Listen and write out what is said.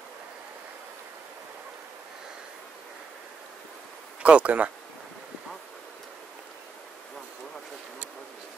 Koliko ima? Nemam pojma, čekaj,